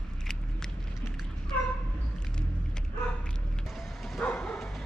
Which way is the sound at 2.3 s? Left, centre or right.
Centre.